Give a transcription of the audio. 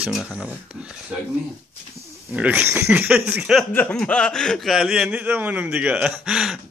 شمنه خانه آباد. شک نیه. گیس کدم ما خالی نیسه مونم دیگه.